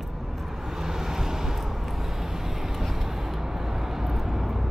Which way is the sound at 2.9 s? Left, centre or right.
Centre.